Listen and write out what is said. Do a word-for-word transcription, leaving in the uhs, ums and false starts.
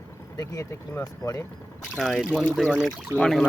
দেখি এতে কি মাছ পড়ে। হ্যাঁ, এতে কিন্তু অনেক অনেক।